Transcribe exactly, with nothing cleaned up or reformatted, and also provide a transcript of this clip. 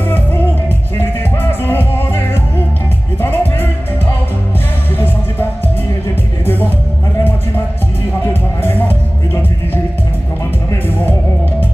Fou, je n'étais pas au rendez-vous, et toi non plus. Oh, je te sentis partir et j'ai pris les devants. Malgré moi tu m'attires un peu comme un aimant. Et toi tu dis je t'aime comme un caméléon.